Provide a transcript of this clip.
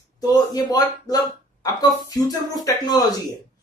तो ये बहुत मतलब आपका future proof technology है।